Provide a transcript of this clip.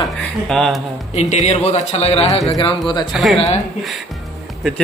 हाँ हाँ, इंटीरियर बहुत अच्छा लग रहा है, बैकग्राउंड बहुत अच्छा लग रहा है। तो।